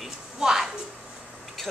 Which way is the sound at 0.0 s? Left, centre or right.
Centre.